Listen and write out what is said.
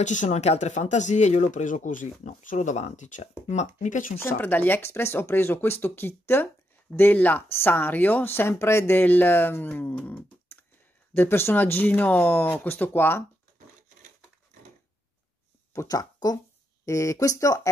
Poi ci sono anche altre fantasie, io l'ho preso così, no, solo davanti c'è, ma mi piace un sacco. Sempre da AliExpress ho preso questo kit della Sanrio, sempre del personaggino, questo qua, Pochacco, e questo